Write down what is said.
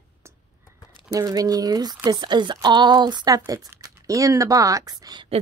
Never been used. This is all stuff that's in the box.